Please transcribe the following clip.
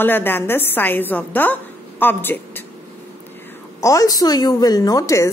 Than the size of the object. Also, you will notice